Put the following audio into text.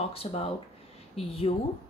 Talks about you.